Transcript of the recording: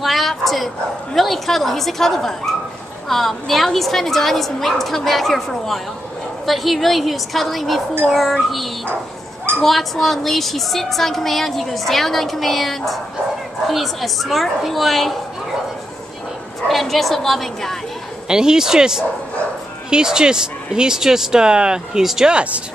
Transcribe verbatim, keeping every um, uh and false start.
Lap, to really cuddle. He's a cuddle bug. Um, now he's kind of done. He's been waiting to come back here for a while. But he really, he was cuddling before. He walks long leash. He sits on command. He goes down on command. He's a smart boy and just a loving guy. And he's just, he's just, he's just, uh, he's just.